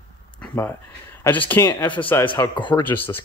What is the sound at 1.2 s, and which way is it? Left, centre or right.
Speech, centre.